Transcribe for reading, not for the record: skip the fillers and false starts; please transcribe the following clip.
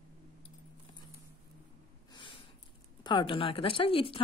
Pardon arkadaşlar, 7